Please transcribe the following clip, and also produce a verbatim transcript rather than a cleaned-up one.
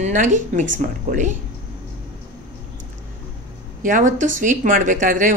ಚೆನ್ನಾಗಿ ಮಿಕ್ಸ್ ಮಾಡ್ಕೊಳ್ಳಿ. ಯಾವತ್ತೂ ಸ್ವೀಟ್ ಮಾಡಬೇಕಾದ್ರೆ.